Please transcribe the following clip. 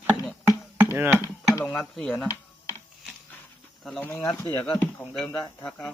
เนี่ย เนี่ยนะ ถ้าเรางัดเสียนะ ถ้าเราไม่งัดเสียก็ของเดิมได้ถ้าเก้า